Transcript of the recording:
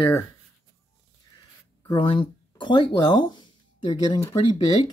They're growing quite well. They're getting pretty big.